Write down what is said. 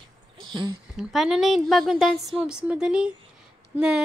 Paano na yung bagong dance moves mo, dali? Na.